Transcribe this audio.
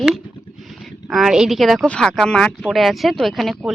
আর এইদিকে দেখো ফাঁকা মাঠ পড়ে আছে, তো এখানে।